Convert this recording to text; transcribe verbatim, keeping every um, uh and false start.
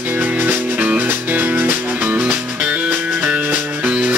(no speech)